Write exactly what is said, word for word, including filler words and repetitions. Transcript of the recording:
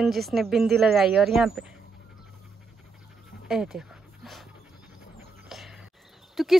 जिसने बिंदी लगाई और यहाँ पे ए देखो। तू।